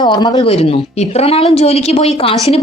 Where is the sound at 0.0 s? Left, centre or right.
Centre.